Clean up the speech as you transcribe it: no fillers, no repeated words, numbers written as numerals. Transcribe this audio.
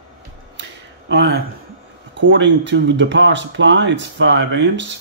Alright, according to the power supply, it's 5 amps.